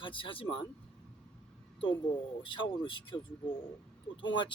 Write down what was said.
같이 하지만 또 뭐 샤워도 시켜주고 또 동화.